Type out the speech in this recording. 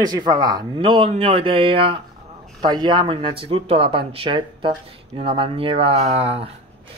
Si farà? Non ne ho idea. Tagliamo innanzitutto la pancetta in una maniera.